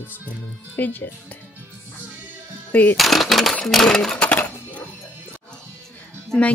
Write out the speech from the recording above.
Fidget. Wait, it's weird.